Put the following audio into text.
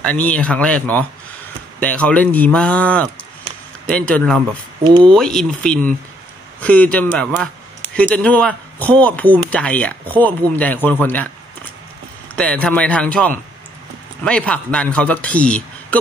อันนี้ครั้งแรกเนาะ แต่เขาเล่นดีมาก เล่นจนเราแบบโอ้ยอินฟิน คือจนแบบว่า คือจนทั่วว่าโคตรภูมิใจอ่ะโคตรภูมิใจคนคนเนี้ย แต่ทำไมทางช่อง ไม่ผลักดันเขาสักทีก็